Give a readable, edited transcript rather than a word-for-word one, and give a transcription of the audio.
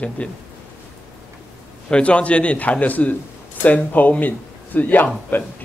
限定理。所以中央极限定理谈的是 sample mean，是样本。